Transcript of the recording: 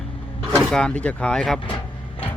ต้องการที่จะขายครับ